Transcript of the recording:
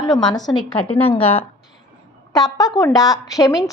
మనసుని కఠినంగా తప్పకుండా క్షమించ.